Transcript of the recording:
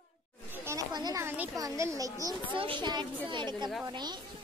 எனக்கு வந்து நான் வந்து இப்போ வந்து லெகின்ஸும் ஷர்ட்ஸும் எடுக்க போகிறேன்.